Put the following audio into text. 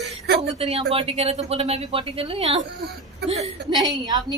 कबूतर यहाँ पॉटी करे तो बोले मैं भी पॉटी कर लूँ यहाँ। नहीं, आप नहीं।